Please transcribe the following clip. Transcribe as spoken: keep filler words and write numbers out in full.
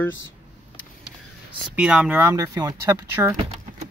Speedometer, fuel and temperature.